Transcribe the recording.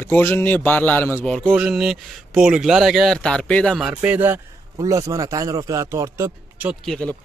Кожаный barlarimiz bor, кожаный полик lar agar, torpeda, marpeda, xullas mana тонировка lar tortib, чётко qilib.